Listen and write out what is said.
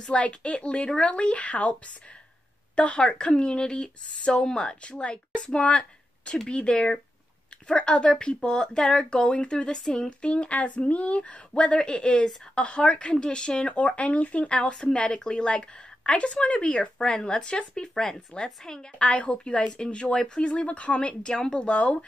Like, it literally helps the heart community so much. Like, I just want to be there for other people that are going through the same thing as me, whether it is a heart condition or anything else medically. Like, I just want to be your friend. Let's just be friends. Let's hang out. I hope you guys enjoy. Please leave a comment down below.